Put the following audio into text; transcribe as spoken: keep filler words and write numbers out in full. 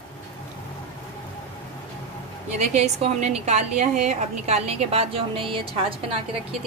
ये देखिए, इसको हमने निकाल लिया है। अब निकालने के बाद जो हमने ये छाछ बना के रखी थी।